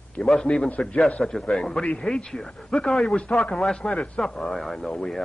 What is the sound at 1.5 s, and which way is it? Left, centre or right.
Speech, centre.